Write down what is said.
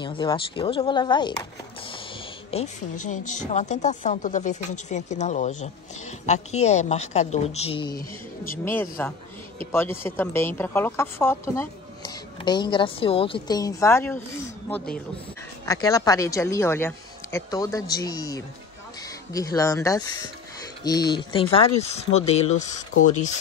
Eu acho que hoje eu vou levar ele. Enfim, gente, é uma tentação toda vez que a gente vem aqui na loja. Aqui é marcador de mesa e pode ser também para colocar foto, né? Bem gracioso e tem vários modelos. Aquela parede ali, olha, é toda de guirlandas e tem vários modelos, cores.